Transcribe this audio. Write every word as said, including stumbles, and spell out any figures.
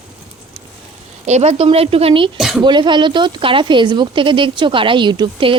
এবার তোমরা একটুখানি বলে ফেলো তো, কারা ফেসবুক থেকে দেখছো, কারা ইউটিউব থেকে।